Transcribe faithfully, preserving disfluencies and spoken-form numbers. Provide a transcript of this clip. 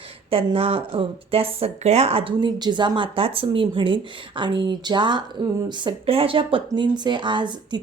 त्यांना त्या सगळ्या आधुनिक जिजामाताच मी म्हणेन. आणि ज्या सगळ्या ज्या पत्नींचे आज.